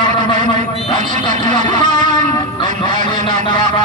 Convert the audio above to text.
Terbaik dan sudah dilakukan kembali nampak.